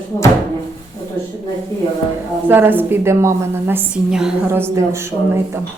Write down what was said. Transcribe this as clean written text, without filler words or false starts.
Прошлогоднє. Ото ж насіяла, а насіння. Зараз піде мамине насіння, роздивиш, що в неї там.